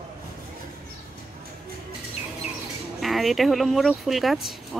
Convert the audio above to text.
আর এটা হলো মোরগ ফুল গাছ।